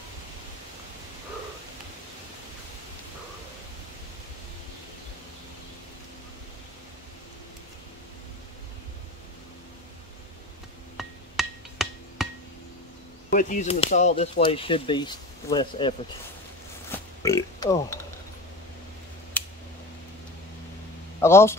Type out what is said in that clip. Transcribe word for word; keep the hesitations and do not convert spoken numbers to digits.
With using the saw this way, it should be less effort. Oh, I lost.